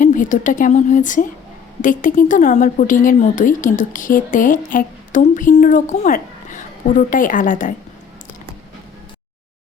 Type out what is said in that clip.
ভেতরটা কেমন হয়েছে। দেখতে কিন্তু নর্মাল পুডিংয়ের মতোই, কিন্তু খেতে একদম ভিন্ন রকম আর পুরোটাই আলাদা।